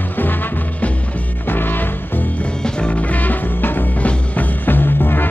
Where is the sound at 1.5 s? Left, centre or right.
Left.